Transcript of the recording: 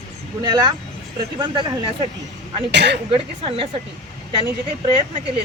गुन्ह्याला प्रतिबंध घालण्यासाठी आणि गुन्हे उघडकीस आणण्यासाठी त्यांनी जे काही प्रयत्न केले.